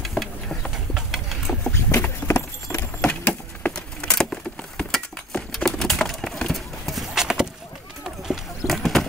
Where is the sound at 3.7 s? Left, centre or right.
Centre.